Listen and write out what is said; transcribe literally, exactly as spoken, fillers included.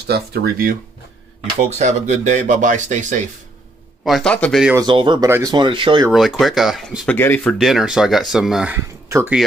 Stuff to review. You folks have a good day. Bye-bye. Stay safe. Well, I thought the video was over, but I just wanted to show you really quick. Uh, spaghetti for dinner. So I got some uh, turkey.